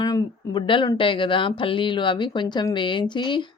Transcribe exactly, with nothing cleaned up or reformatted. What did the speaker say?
బుడ్డలు ఉంటాయి కదా పల్లీలు, అవి కొంచెం వేయించి.